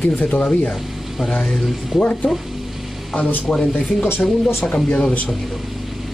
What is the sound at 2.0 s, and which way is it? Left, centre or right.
Speech, left.